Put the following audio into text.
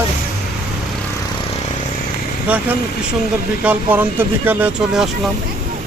দেখেন কি সুন্দর বিকাল, পরন্ত বিকালে চলে আসলাম।